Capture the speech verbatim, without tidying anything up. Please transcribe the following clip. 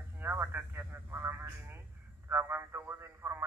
Pada Giatnet malam hari ini. Tetap kami tunggu untuk informasi.